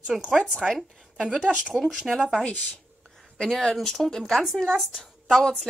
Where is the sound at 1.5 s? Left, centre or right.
Right.